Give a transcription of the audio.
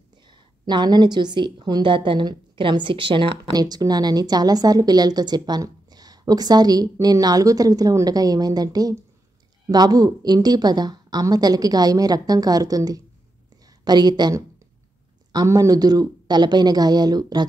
నాన్నను చూసి హుందాతనం, క్రమశిక్షణ నేర్చుకున్నానని చాలాసార్లు పిల్లలతో చెప్పాను. ఒకసారి నేను 4వ తరగతిలో ఉండగా ఏమైందంటే, బాబు ఇంటికి పద, అమ్మ తలకి గాయమై రక్తం కారుతుంది. పరిగెత్తాను. అమ్మ నుదురు, తలపైన గాయాలు,